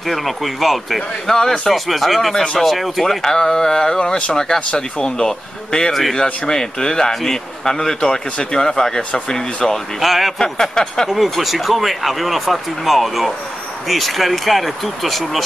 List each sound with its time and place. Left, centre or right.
0.1 s speech: centre
1.3 s a man's voice: centre
1.7 s a man's voice: centre
9.9 s speech: centre
10.4 s a man's voice: centre
11.1 s speech: centre